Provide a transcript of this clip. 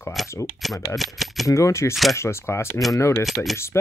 class. Oh, my bad. You can go into your specialist class, and you'll notice that your